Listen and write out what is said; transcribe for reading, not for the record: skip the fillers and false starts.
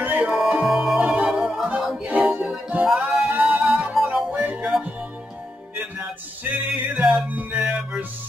York. Come on, get into it. I want to wake up in that city that never